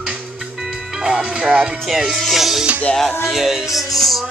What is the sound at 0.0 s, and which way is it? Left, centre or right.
Music, centre.